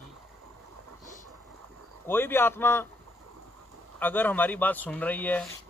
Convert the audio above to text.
कोई भी आत्मा अगर हमारी बात सुन रही है।